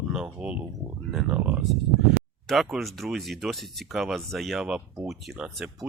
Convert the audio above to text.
На голову не налазить. Також, друзі, досить цікава заява Путіна. Це